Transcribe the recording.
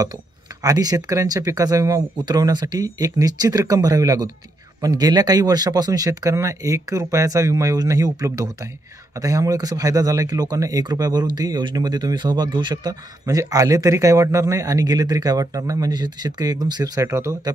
जातो. आधी शेतकऱ्यांच्या पिकाचा विमा उतरवण्यासाठी एक निश्चित रक्कम भरावी लागत होती, पण गेल्या काही वर्षापासून शेतकऱ्यांना 1 रुपयाचा विमा योजना ही उपलब्ध होत आहे. आता ह्यामुळे कसं फायदा झाला की लोकांना 1 रुपया भरून ती योजनेमध्ये तुम्ही सहभाग घेऊ शकता. म्हणजे आले तरी काय वाटणार नाही आणि गेले तरी काय वाटणार नाही. म्हणजे शेतकरी एकदम सेफ साईड राहतो त्या.